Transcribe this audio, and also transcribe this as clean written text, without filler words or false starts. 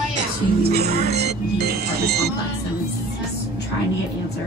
To the apartment complex. I was trying to get answers.